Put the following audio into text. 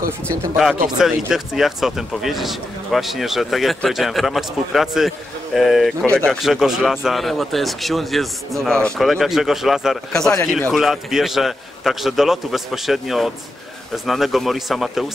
Koeficjentem bardzo Tak, i ja chcę o tym powiedzieć właśnie, że tak jak powiedziałem, w ramach współpracy kolega Grzegorz Lazar. Nie, bo to jest ksiądz, jest... No właśnie, kolega Grzegorz Lazar od kilku lat bierze także do lotu bezpośrednio od znanego Morisa Mateusa.